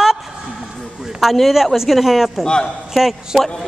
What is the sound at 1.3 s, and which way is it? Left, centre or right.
Speech, centre.